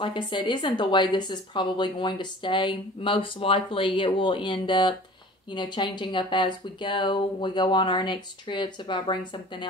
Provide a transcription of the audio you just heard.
Like I said, isn't the way this is probably going to stay. Most likely it will end up, you know, changing up as we go. We go on our next trips. If I bring something